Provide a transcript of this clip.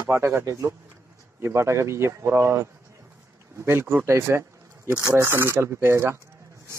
बाटा का देख लो, ये बाटा का भी ये पूरा वेलक्रो टाइप है, ये पूरा ऐसा निकल भी पाएगा।